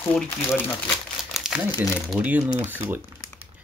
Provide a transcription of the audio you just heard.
クオリティはありますよ。何せね、ボリュームもすごい。